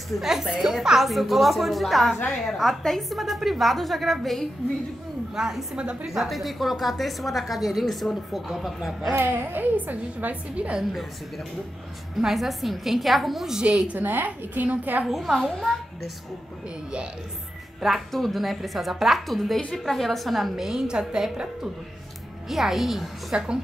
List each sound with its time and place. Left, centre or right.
0.1 s a woman's voice: centre
5.3 s a woman's voice: centre
9.2 s a woman's voice: right
10.5 s a woman's voice: right
12.2 s a woman's voice: centre
13.6 s a woman's voice: centre
13.9 s a woman's voice: right
15.0 s a woman's voice: centre
17.7 s a woman's voice: centre
22.5 s a woman's voice: centre
23.3 s a woman's voice: centre